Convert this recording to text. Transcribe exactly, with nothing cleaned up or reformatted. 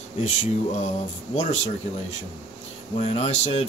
issue of water circulation. When I said